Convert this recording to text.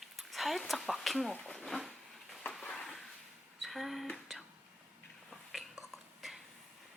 살짝 막힌 것 같거든요. 살짝 막힌 것 같아.